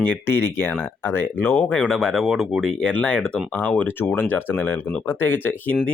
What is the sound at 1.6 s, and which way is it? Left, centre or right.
Speech, centre.